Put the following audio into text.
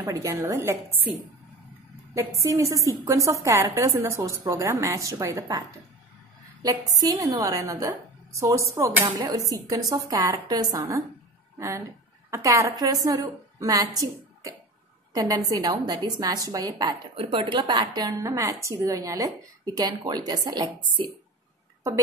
പഠിക്കാനുള്ളത് lexeme. Lexeme is a sequence of characters in the source program matched by the pattern. Lexeme എന്ന് പറയുന്നത് source പ്രോഗ്രാമിലെ ഒരു sequence of characters ആണ്. And ആ ക്യാരക്ടേഴ്സിനൊരു മാച്ചിങ് ടെൻഡൻസി ഉണ്ടാവും, that is matched by a pattern. ഒരു particular പാറ്റേണിനെ match ചെയ്ത് കഴിഞ്ഞാൽ we can call it as a lexeme. അപ്പൊ.